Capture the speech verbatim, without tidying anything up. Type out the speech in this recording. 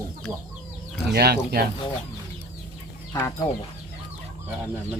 กวาง ย่างย่าง หาเก้าบ่ อันนั้นมัน